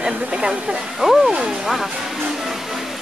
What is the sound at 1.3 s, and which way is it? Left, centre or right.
Speech, right.